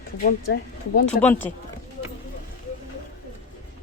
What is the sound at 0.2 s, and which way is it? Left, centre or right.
Speech, left.